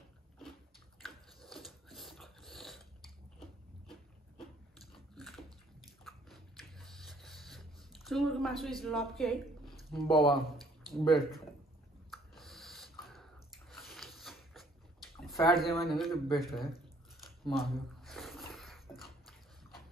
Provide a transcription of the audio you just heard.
सुँगुरको मासु is love के है। बाबा बेस्ट। फ्याट जेमा नि त्यो बेस्ट है मासु।